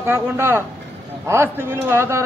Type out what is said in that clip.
కాకుండా ఆస్తి విలువ ఆధారంగా.